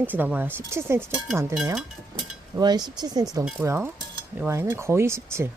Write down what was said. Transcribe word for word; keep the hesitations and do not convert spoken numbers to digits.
센티미터 넘어요. 십칠 센티미터 조금 안 되네요. 이 아이 십칠 센티미터 넘고요. 이 아이는 거의 십칠.